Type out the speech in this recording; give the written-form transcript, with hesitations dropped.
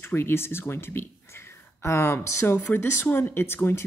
radius is going to be. So for this one, it's going to